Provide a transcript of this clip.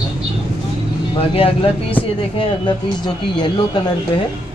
बाकी अगला पीस ये देखें, अगला पीस जो कि येलो कलर पे है।